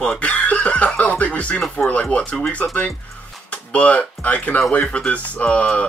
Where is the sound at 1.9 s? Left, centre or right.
Left.